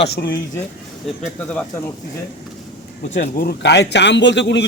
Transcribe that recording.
শুরু হয়েছে, এই পেটটাতে বাচ্চা নড়তিছে, বুঝছেন? গরুর গায়ে চাম বলতে কোনো।